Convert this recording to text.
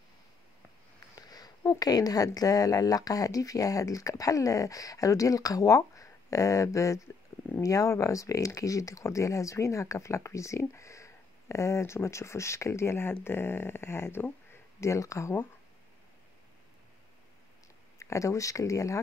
وكاين هاد العلاقة هادي فيها هاد بحال هادو ديال القهوة ب 174، كيجي الديكور ديالها زوين هكا في la cuisine. نتوما تشوفوا الشكل ديال هادو ديال القهوة، هذا هو الشكل ديالها.